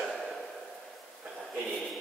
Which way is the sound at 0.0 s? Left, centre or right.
Centre.